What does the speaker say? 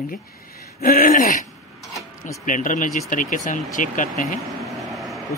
Splendor में जिस तरीके से हम चेक करते हैं।